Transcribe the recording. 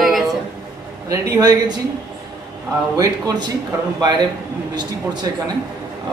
Ready হয়ে গেছি, wait করছি কারণ বাইরে বৃষ্টি পড়ছে এখানে।